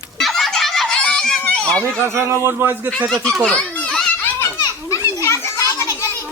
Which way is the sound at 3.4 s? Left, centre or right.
Centre.